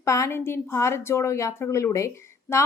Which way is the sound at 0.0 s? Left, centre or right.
Left.